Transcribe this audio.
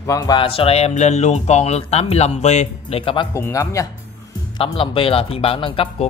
Vâng, và sau đây em lên luôn con 85V để các bác cùng ngắm nha. 85V là phiên bản nâng cấp của.